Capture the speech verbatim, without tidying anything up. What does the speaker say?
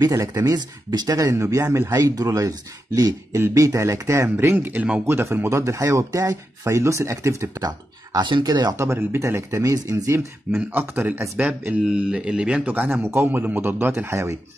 Beta lactamase بيشتغل انه بيعمل hydrolysis لل beta lactam ring الموجودة في المضاد الحيوي بتاعي، في lose ال activity بتاعته. عشان كده يعتبر ال beta lactamase enzyme من أكتر الأسباب اللي بينتج عنها مقاومة للمضادات الحيوية.